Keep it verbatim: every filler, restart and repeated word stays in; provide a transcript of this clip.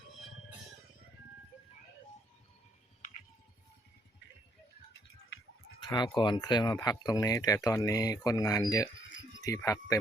คราวก่อนเคยมาพักตรงนี้ แต่ตอนนี้คนงานเยอะ ที่พักเต็ม.